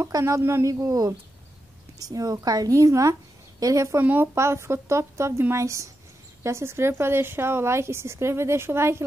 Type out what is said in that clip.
O canal do meu amigo o Carlinhos lá. Ele reformou o Opala, ficou top, top demais. Já se inscreva pra deixar o like, se inscreva e deixa o like.